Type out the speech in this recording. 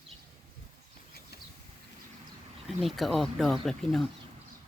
อันนี้ก็ออกดอกแล้วพี่น้อง